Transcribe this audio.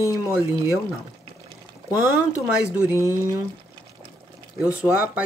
Molinho, eu não. Quanto mais durinho, eu sou